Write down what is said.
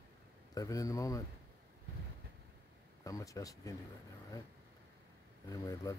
Living in the moment. Not much else you can do right now, right? Anyway, love.